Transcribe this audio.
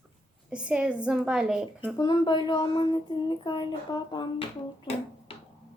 Şey, zımbayla yapın. Bunun böyle olma nedeni galiba ben buldum.